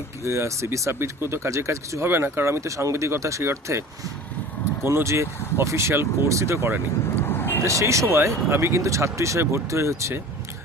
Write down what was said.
CV submit করে তো কাজের কাজ কিছু হবে না, কারণ আমি তো সাংবাদিকতা সেই অর্থে কোনো যে অফিসিয়াল কোর্সই তো করেনি। তো সেই সময় আমি কিন্তু ছাত্র হিসেবে ভর্তি হয়ে হচ্ছে।